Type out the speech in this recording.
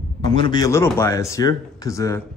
I'm gonna be a little biased here because the